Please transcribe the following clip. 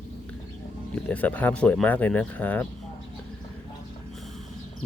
อยู่ในสภาพสวยมากเลยนะครับ